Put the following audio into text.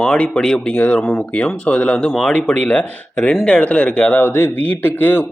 மாடிப்படி அப்படிங்கிறது ரொம்ப முக்கியம். ஸோ இதில் வந்து மாடிப்படியில் ரெண்டு இடத்துல இருக்குது. அதாவது வீட்டுக்கு